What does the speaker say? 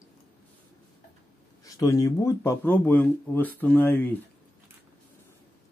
Что-нибудь попробуем восстановить.